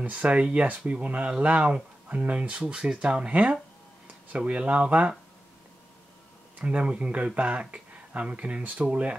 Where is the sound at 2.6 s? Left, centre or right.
Centre.